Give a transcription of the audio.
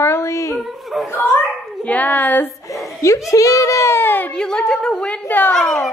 Carly. Car? Yes. You cheated. You looked in the window.